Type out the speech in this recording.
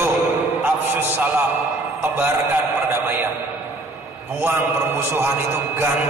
Afsyus salam, tebarkan perdamaian. Buang permusuhan itu, ganti.